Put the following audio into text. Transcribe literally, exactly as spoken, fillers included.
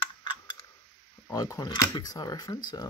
Iconic Pixar reference. Um,